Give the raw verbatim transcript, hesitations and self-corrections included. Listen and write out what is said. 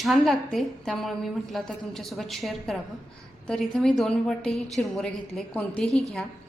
छान लागते, त्यामुळे मी म्हटलं आता तुमच्यासोबत शेअर करावं. तर इथं मी दोन वाटी चिरमुरे घेतले, कोणतेही घ्या.